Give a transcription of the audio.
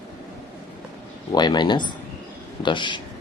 Y minus 10।